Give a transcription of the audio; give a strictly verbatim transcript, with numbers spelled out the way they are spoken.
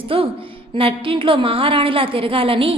నట్టింట్లో మహారాణిలా తిరగాలని.